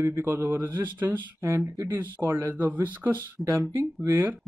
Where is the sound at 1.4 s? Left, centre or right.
Right.